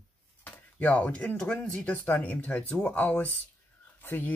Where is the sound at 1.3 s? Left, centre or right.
Centre.